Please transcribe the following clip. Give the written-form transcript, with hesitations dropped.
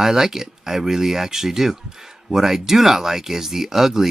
I like it. I really actually do. What I do not like is the ugly